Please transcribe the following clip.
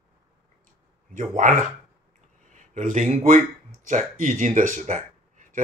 你就完了。灵龟在易经的时代，在。